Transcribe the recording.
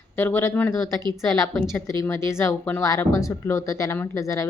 तर वरद म्हणत होता की चल आपण छत्रीमध्ये जाऊ, पण वारं पण सुटलं होतं. त्याला म्हटलं जरा.